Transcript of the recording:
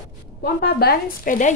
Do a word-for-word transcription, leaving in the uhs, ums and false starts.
Pompa ban sepeda.